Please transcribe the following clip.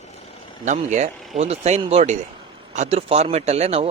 ನಮಗೆ ಒಂದು sign board ಇದೆ, ಅದ್ರ ಫಾರ್ಮೆಟಲ್ಲೇ ನಾವು.